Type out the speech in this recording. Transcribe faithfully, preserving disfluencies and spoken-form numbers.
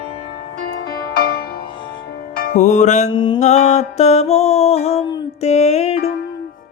ഉറങ്ങാത്ത മോഹം തേടും.